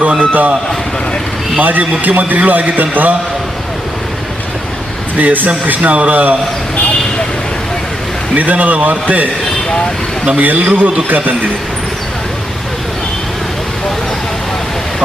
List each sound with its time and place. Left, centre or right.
0.2 s a man's voice: right
1.5 s a man's voice: right
5.1 s a man's voice: right
8.4 s a man's voice: right
10.4 s a man's voice: right